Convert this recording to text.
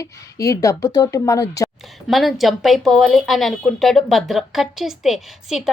ఈ డబ్బుతోటి మనం జంప్ అయిపోవాలి అని అనుకుంటాడు భద్రం. కట్ చేస్తే సీత.